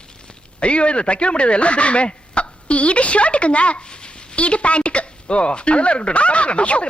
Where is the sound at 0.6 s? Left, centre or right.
Left.